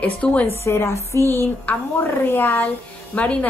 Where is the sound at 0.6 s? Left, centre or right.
Left.